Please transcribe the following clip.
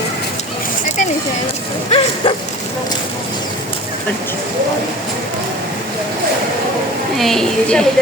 এই যে।